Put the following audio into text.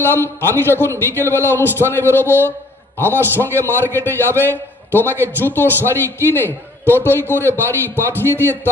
আমি যখন বিকেলবেলা অনুষ্ঠানে বেরোবো, আমার সঙ্গে মার্কেটে যাবে, তোমাকে জুতো শাড়ি কিনে টোটোই করে বাড়ি পাঠিয়ে দিয়ে।